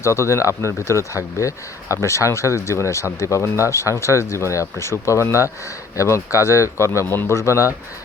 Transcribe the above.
যতদিন আপনার ভিতরে থাকবে আপনি সাংসারিক জীবনে শান্তি পাবেন না, সাংসারিক জীবনে আপনি সুখ পাবেন না এবং কাজে কর্মে মন বসবে না।